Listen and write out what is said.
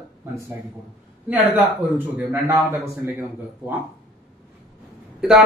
മനസ്സിലാക്കിക്കോളൂ. ഇനി അടുത്ത ഒരു ചോദ്യം, രണ്ടാമത്തെ ക്വസ്റ്റ്യനിലേക്ക് നമുക്ക് പോവാം. ഇതാണ്.